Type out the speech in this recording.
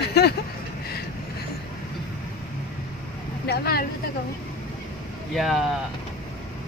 Ndak malu ta kamu? Ya.